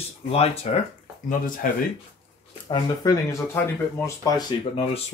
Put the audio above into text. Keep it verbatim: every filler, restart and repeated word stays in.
Lighter, not as heavy, and the filling is a tiny bit more spicy, but not as sweet.